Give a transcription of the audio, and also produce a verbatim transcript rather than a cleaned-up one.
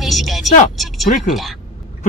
스탑! 브레이크.